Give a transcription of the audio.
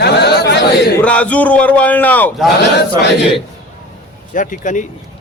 राजूर वरवाळ नाव. या ठिकाणी.